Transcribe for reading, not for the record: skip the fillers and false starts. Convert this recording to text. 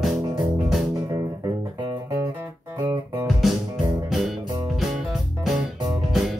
(no speech)